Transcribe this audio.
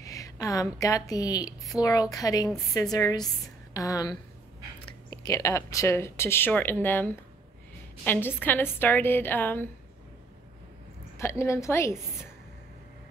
Got the floral cutting scissors, get up to shorten them, and just kind of started putting them in place.